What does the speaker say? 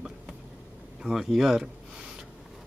Here.